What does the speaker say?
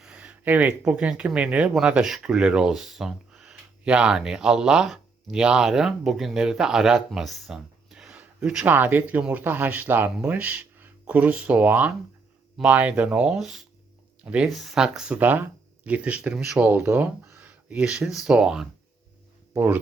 Evet, bugünkü menü buna da şükürler olsun. Yani Allah yarın bugünleri de aratmasın. 3 adet yumurta haşlanmış, kuru soğan, maydanoz ve saksıda yetiştirmiş olduğum yeşil soğan. Burada.